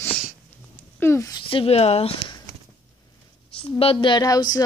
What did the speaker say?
Oof, Sibia. But that house.